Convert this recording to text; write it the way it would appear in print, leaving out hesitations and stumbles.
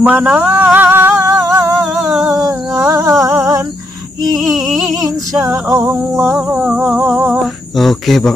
Manan, insya Allah. Oke, Bang.